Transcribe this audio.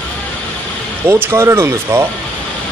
お家帰れるんですか？